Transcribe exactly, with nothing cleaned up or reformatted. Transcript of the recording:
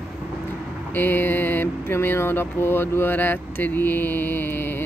E più o meno dopo due orette di